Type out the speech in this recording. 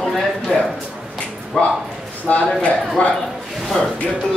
On that left. Rock, slide it back, right, turn, lift the